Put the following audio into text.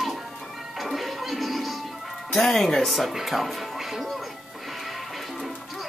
Dang, I suck with Calth.